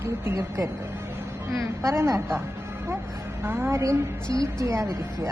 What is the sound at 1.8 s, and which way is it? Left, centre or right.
Speech, right.